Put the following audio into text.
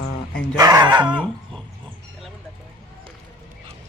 Enjoy करा तुम्ही.